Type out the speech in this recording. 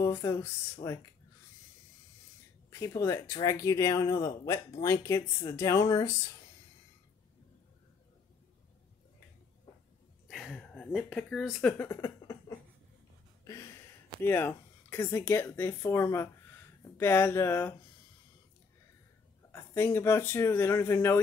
Of those, like, people that drag you down, you know, the wet blankets, the downers, nitpickers. Yeah, because they form a bad a thing about you. They don't even know.